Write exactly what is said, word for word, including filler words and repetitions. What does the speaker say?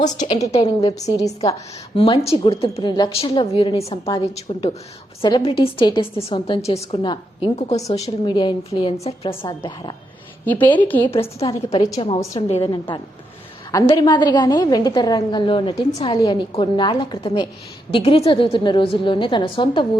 Most entertaining web సిరీస్గా మంచి గుర్తింపుని, లక్షల్లో వ్యూలని సంపాదించుకుంటూ సెలబ్రిటీ స్టేటస్ని సొంతం చేసుకున్న ఇంకొక social media influencer Prasad Behera. ఈ పేరుకి ప్రస్తుతానికి పరిచయం అవసరం లేదని అంటాను. అందరి మాదిరిగానే వెండితెర రంగంలో నటించాలి అని కొన్నాళ్ల క్రితమే డిగ్రీ చదువుతున్న రోజుల్లోనే తన సొంత ఊరు.